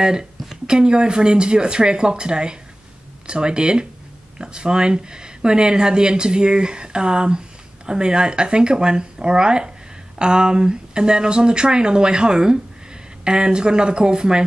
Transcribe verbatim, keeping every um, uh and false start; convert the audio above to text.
Can you go in for an interview at three o'clock today? So I did. That was fine. Went in and had the interview. Um, I mean, I, I think it went alright. Um, and then I was on the train on the way home and got another call from my